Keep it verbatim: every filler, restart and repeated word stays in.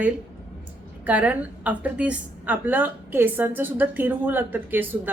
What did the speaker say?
कारण आफ्टर तीस आपलं केसांचं सुद्धा थिन होऊ लागतात केससुद्धा.